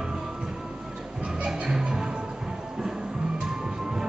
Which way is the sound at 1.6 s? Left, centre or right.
Centre.